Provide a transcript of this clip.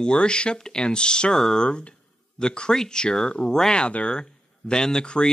Worshipped and served the creature rather than the Creator.